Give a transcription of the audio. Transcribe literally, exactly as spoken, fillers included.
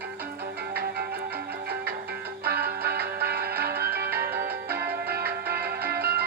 (no speech)